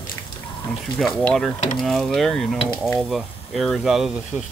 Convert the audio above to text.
Once you've got water coming out of there, you know all the air is out of the system.